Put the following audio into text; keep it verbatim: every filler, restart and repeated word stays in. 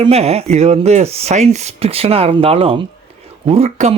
இது வந்து சயின்ஸ் ஃபிக்ஷனாக இருந்தாலும் உருக்கமாக.